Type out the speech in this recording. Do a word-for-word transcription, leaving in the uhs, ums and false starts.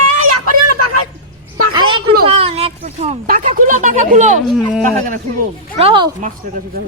এই, করিও না, পাখা পাখা খুলো, পাখা খুলো, পাখা খুলো। রহো। মাস্টার কাছে।